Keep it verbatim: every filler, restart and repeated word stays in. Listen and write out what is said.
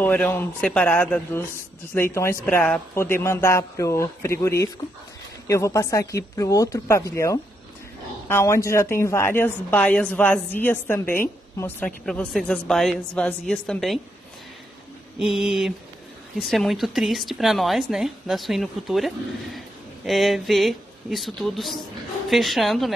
Foram separadas dos, dos leitões para poder mandar para o frigorífico. Eu vou passar aqui para o outro pavilhão, aonde já tem várias baias vazias também. Vou mostrar aqui para vocês as baias vazias também. E isso é muito triste para nós, né, da suinocultura, é ver isso tudo fechando, né?